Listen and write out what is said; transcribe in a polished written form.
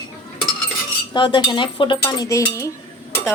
তাও দেখেন এক ফোঁটা পানি দেইনি।